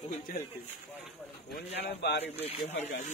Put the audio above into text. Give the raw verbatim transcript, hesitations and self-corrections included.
कौन चलते, कौन जाने बाहर देख के हमार गाड़ी।